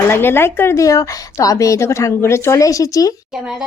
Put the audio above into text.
লাগলে লাইক করে দিও। তো আমি এই দেখো ঠাকুর ঘরে চলে এসেছি।